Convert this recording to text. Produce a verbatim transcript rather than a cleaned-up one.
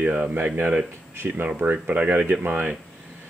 Uh, magnetic sheet metal brake, but I gotta get my